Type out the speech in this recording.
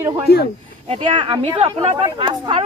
নহয়। এতিয়া আমিতো আপোনাৰ ওপৰত আস্থাৰো।